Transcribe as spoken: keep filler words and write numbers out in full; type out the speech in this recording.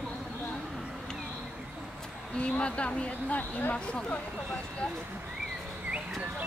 I madame jedna, i masona.